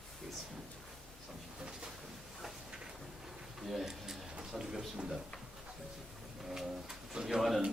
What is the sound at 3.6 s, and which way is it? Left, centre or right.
Tick-tock, centre.